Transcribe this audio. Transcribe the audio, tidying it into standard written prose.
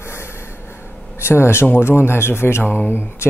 现在生活状态是非常。